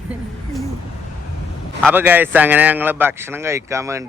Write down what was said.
അപ്പൊ ഗൈസ്, അങ്ങനെ ഞങ്ങൾ ഭക്ഷണം കഴിക്കാൻ വേണ്ടി.